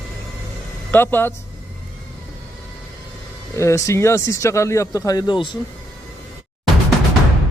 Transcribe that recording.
Kapat. Sinyal sis çakarlı yaptık, hayırlı olsun.